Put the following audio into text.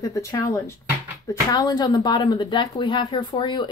At the challenge. The challenge on the bottom of the deck we have here for you.